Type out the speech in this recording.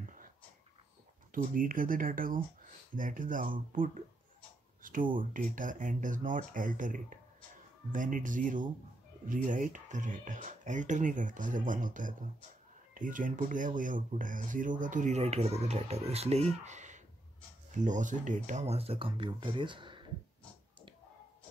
तो रीड करते डाटा को, that is the output store data and does not alter it. When it zero rewrite the data, alter नहीं करता जब 1 होता है तो, ठीक है, जो इनपुट गया वही आउटपुट आएगा, 0 का तो रीराइट कर देगा डाटा को, इसलिए ही loses data once the computer is।